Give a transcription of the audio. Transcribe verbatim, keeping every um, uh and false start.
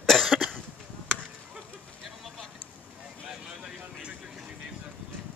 Give him a bucket.